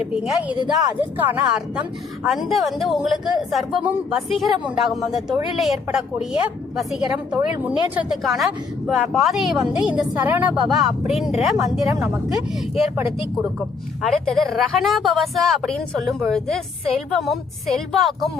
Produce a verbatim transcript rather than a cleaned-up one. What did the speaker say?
இருப்பீங்க. இதுதான் அதுக்கான அர்த்தம். அந்த வந்து உங்களுக்கு சர்வமும் வசீகரம் உண்டாகும். அந்த தொழிலில் ஏற்படக்கூடிய வசீகரம், தொழில் முன்னேற்றத்துக்கான பாதையை வந்து இந்த சரவணபவ அப்படின்ற மந்திரம் நமக்கு ஏற்படுத்தி கொடுக்கும். அடுத்தது ரகணபவச அப்படின்னு சொல்லும் பொழுது செல்வமும் செல்வாக்கும்.